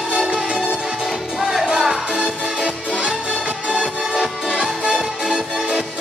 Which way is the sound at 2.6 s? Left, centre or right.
Right.